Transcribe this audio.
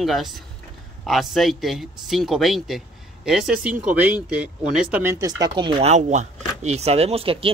Pongas aceite 520. Ese 520 honestamente está como agua, y sabemos que aquí